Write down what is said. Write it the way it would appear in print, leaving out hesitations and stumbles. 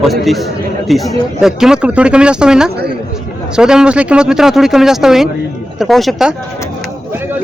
35 30. तर किंमत थोडी कमी जास्त होईल ना? सौद्यामध्ये बसले किंमत मित्रांनो थोडी कमी जास्त होईल. तर पाहू शकता.